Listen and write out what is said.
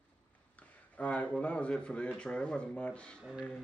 Alright, well that was it for the intro. There wasn't much. I mean,